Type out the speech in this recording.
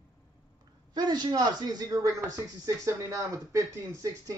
Finishing off CNC Group break number 6679 with the 15-16.